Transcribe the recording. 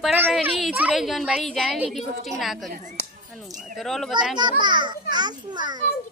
पर रहेली चुड़ैल जौन बाड़ी जाने कि पोस्टिंग ना करी हनु तो रोल बताएं। आसमान।